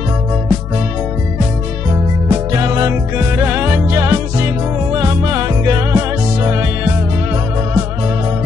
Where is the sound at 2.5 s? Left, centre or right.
Right.